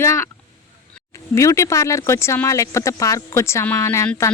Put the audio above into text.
Beauty పార్లర్కి వచ్చామా లేకపోతే పార్క్కి వచ్చామా అని అంత.